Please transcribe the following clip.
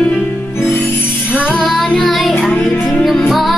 Sana'y ay di na.